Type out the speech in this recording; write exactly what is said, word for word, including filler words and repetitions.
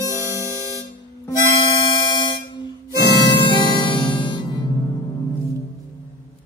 (no speech)